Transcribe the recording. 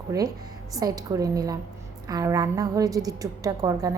করে সাইড করে নিলাম। আর রান্নাঘরে যদি টুকটাক অর্গানাইজ।